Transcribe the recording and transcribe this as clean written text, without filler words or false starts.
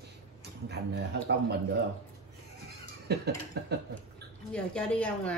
Thành hớt tóc mình được không? Giờ cho đi ra ngoài.